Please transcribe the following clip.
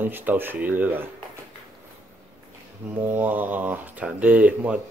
Tsis tau siv li lawm. Muaj chav dej, muaj.